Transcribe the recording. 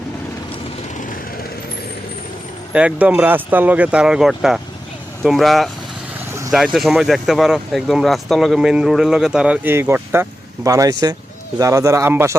একদম রাস্তার লগে তারার ঘরটা, তোমরা যাইতে সময় দেখতে পারো, একদম রাস্তার লগে মেইন রোডের লগে তারার এই ঘরটা বানাইছে। যারা যারা আমবাসা।